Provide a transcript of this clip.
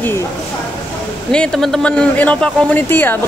Ini teman-teman Innova Community ya.